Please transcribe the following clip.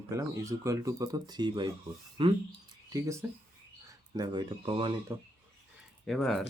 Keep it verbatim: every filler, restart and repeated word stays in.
পেলাম is equal to কত? Three by four. হুম, ঠিক আছে। দেখো, এটা প্রমাণিত। এবার।